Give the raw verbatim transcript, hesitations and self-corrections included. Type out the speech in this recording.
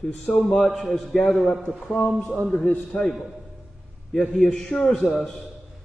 to so much as gather up the crumbs under his table. Yet he assures us